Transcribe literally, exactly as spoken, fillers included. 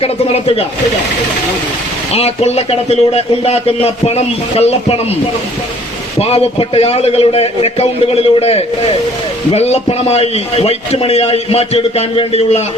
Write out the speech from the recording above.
കടത്ത് നടത്തുക. ആ കൊള്ളക്കടത്തിലൂടെ ഉണ്ടാക്കുന്ന പണം, കള്ളപ്പണം, പാവപ്പെട്ട ആളുകളുടെ അക്കൗണ്ടുകളിലൂടെ വെള്ളപ്പണമായി, വൈറ്റ് മണിയായി മാറ്റിയെടുക്കാൻ വേണ്ടിയുള്ള.